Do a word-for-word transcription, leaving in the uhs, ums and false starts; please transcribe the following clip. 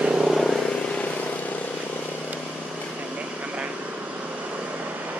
Em bé Amra.